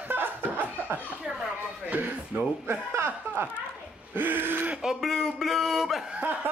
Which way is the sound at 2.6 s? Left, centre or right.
Right.